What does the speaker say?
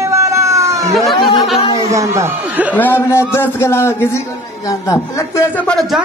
मैं किसी को नहीं जानता, मैं अपने दोस्त के अलावा किसी को नहीं जानता। लगता है ऐसे बड़ा जान।